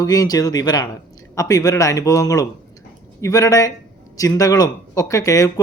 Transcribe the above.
ചെയ്തത് ഇവരാണ്. അപ്പോൾ ഇവരുടെ അനുഭവങ്ങളും ഇവരുടെ ചിന്തകളും ഒക്കെ കേൾക്കുക.